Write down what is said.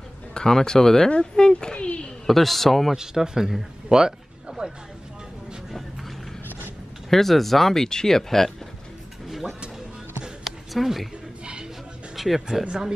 Comics over there, I think. But there's so much stuff in here. What? Oh boy. Here's a zombie Chia Pet. What? Zombie. Chia Pet. It's like zombie.